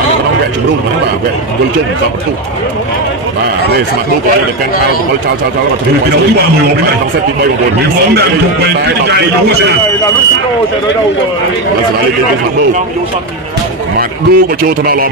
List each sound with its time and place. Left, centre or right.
13.9 s a man's voice: right